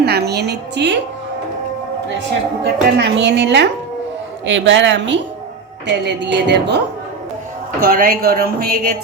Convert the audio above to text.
নামিয়ে নিচ্ছি। প্রেসার কুকারটা নামিয়ে নিলাম। এবার আমি তেলে দিয়ে দেব। কড়াই গরম হয়ে গেছে।